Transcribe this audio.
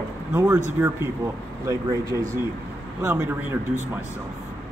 In the words of your people, Laegreid Jay-Z, allow me to reintroduce myself.